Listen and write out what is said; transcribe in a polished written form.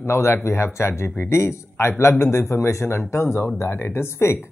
Now that we have ChatGPT, I plugged in the information and turns out that it is fake.